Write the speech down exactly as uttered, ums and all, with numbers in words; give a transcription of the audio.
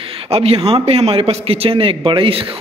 अब यहाँ पे हमारे पास किचन है, एक बड़ा ही।